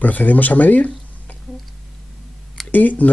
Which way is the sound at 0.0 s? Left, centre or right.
Left.